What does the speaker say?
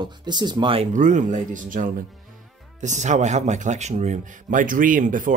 This is my room, ladies and gentlemen. This is how I have my collection room. My dream before.